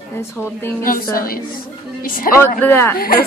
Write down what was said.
This whole thing is the You said oh, the